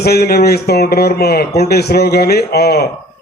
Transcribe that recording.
Size నిర్వహిస్తూ ఉంటున్నారు మా కోటేశ్వరరావు కానీ ఆ.